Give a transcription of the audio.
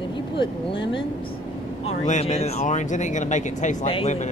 If you put lemons, oranges. Lemon and orange, it ain't going to make it taste like lemon.